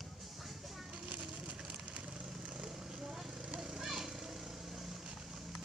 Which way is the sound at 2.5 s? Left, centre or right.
Right.